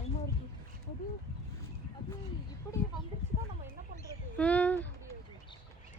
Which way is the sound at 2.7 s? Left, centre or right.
Centre.